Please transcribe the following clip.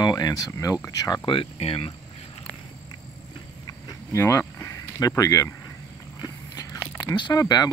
And some milk chocolate, and you know what? They're pretty good. And it's not a bad